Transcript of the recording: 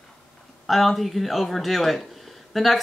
I don't think you can overdo it. The next